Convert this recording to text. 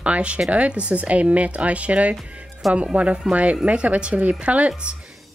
Eyeshadow. This is a matte eyeshadow from one of my Makeup Atelier palettes.